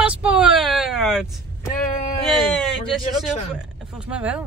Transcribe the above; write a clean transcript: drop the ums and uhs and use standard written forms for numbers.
Paspoort! Yay! Yay, Jesse Silver. Volgens mij wel.